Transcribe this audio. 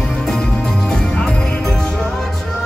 I mean the church.